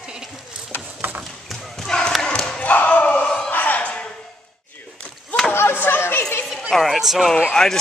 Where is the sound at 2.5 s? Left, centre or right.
Left.